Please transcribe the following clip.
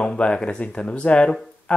Vai acrescentando 0.